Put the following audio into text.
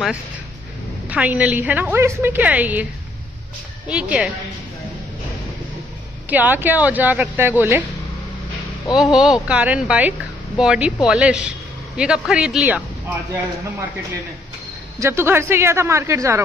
मस्त फाइनली, है ना। ओए इसमें क्या है, ये क्या है? क्या क्या औजार रखता है गोले। ओहो, car and bike body polish, ये कब खरीद लिया? आज आया ना मार्केट लेने। जब तू घर से गया था मार्केट जा रहा।